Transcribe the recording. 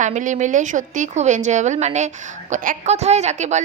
Family মিলে সত্যিই খুব এনজয়েবল, মানে এক কথায় যাকে বলে।